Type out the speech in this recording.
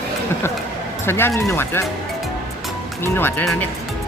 สัญญามีหนวดด้วย มีหนวดด้วยนะเนี่ย